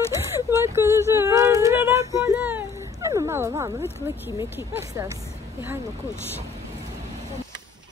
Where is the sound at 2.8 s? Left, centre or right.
Centre.